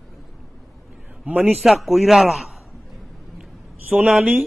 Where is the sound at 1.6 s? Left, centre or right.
Centre.